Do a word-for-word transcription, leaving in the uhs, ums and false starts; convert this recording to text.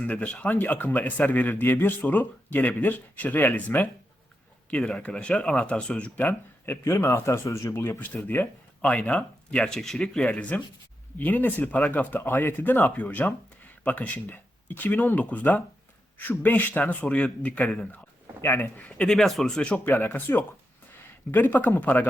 Hangi akımla eser verir diye bir soru gelebilir. İşte realizme gelir arkadaşlar. Anahtar sözcükten. Hep diyorum anahtar sözcüğü bul yapıştır diye. Ayna, gerçekçilik, realizm. Yeni nesil paragrafta A Y T'de ne yapıyor hocam? Bakın şimdi iki bin on dokuzda şu beş tane soruya dikkat edin. Yani edebiyat sorusuyla çok bir alakası yok. Garip akımı paragraf.